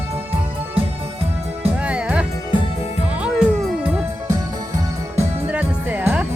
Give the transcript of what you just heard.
좋아요. 아유, 흔들어주세요.